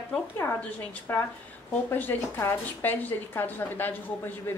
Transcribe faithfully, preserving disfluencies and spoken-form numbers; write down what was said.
Apropriado, gente, pra roupas delicadas, peles delicadas, na verdade, roupas de bebê.